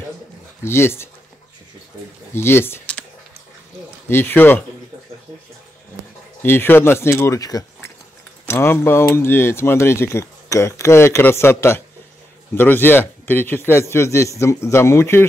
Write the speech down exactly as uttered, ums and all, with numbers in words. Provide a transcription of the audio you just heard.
Есть. Есть. Еще. Еще одна снегурочка. Обалдеть. Смотрите, как, какая красота. Друзья, перечислять все здесь замучаешь.